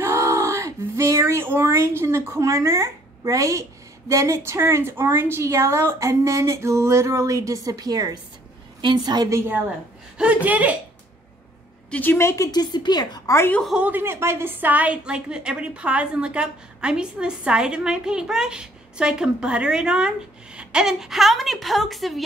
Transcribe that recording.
Very orange in the corner, right? Then it turns orangey yellow, and then it literally disappears inside the yellow. Who did it? Did you make it disappear? Are you holding it by the side? Like, everybody pause and look up. I'm using the side of my paintbrush so I can butter it on. And then how many pokes of